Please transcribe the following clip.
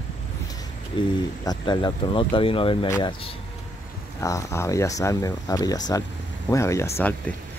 Y hasta el astronauta vino a verme allá a Bellas Artes, ¿cómo es? A Bellas Artes.